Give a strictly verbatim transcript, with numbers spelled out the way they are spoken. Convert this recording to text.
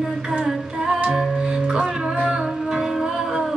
なかったこの想いを。